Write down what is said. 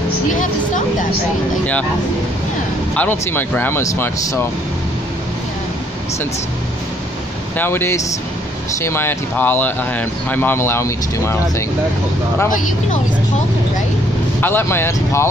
You have to stop that, right? Like, Yeah. Yeah. I don't see my grandma as much, so. Yeah. Since nowadays, she and my Auntie Paula and my mom allow me to do my own thing. But you can always call her, right? I let my Auntie Paula.